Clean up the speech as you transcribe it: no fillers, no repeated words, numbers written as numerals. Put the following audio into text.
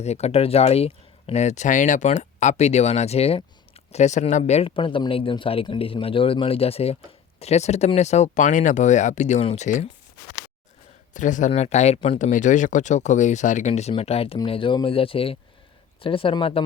Cutter જાળી અને છાંયડા પણ આપી દેવાના છે. થ્રેસરના બેલ્ટ પણ તમને એકદમ સારી કન્ડિશનમાં જોવા મળી જશે. થ્રેસર તમને સૌ પાણીના ભાવે આપી દેવાનું છે. થ્રેસરના ટાયર પણ તમે જોઈ શકો છો, ખૂબ એવી સારી કન્ડિશનમાં ટાયર તમને જોવા મળી જશે. થ્રેસરમાં.